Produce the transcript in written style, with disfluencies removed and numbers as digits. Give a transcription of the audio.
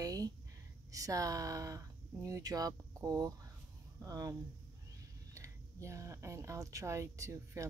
Sa new job ko. Yeah, and I'll try to film.